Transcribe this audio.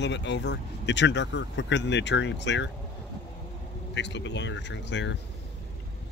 Little bit over. They turn darker quicker than they turn clear. Takes a little bit longer to turn clear.